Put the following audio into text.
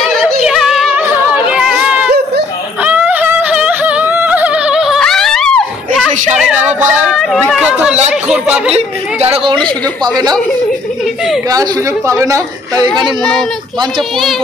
এই সেই সারেগামা পায় বিখ্যাত লাখখোর পাবলিক, যারা কখনো সুযোগ পাবে না, যারা সুযোগ পাবে না, তাই এখানে মনোবাঞ্ছা পূরণ।